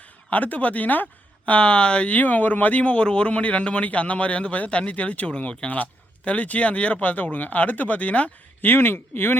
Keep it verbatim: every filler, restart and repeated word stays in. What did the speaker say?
அடுத்து பார்த்தீங்கன்னா ஈவன் ஒரு மதியமாக ஒரு ஒரு மணி ரெண்டு மணிக்கு அந்த மாதிரி வந்து பார்த்தீங்கன்னா தண்ணி தெளித்து விடுங்க, ஓகேங்களா? தெளித்து அந்த ஈரப்பதத்தை விடுங்க. அடுத்து பார்த்தீங்கன்னா ஈவினிங் ஈவினிங்.